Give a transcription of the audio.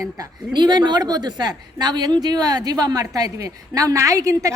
ಅಂತ ನೀವೇ ನೋಡ್ಬೋದು ಸರ್, ನಾವು ಹೆಂಗ್ ಜೀವ ಜೀವ ಮಾಡ್ತಾ ಇದ್ವಿ. ನಾವು ನಾಯಿಗಿಂತ.